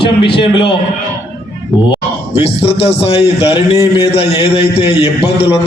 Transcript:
విషయంలో విస్తృత స్థాయి ధరణి మీద ఏదైతే ఇబ్బందులు.